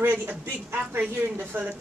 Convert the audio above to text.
Already a big actor here in the Philippines.